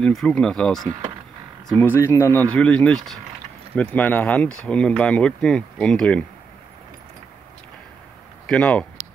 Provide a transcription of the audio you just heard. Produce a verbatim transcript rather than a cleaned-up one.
Den Pflug nach draußen. So muss ich ihn dann natürlich nicht mit meiner Hand und mit meinem Rücken umdrehen. Genau.